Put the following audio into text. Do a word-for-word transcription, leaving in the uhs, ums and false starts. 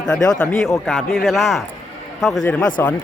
แต่เดี๋ยวถ้ามีโอกาสมีเวลาเขาก็จะได้มาสอน